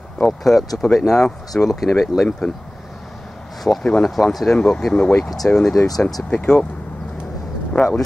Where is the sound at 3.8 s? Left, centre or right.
Centre.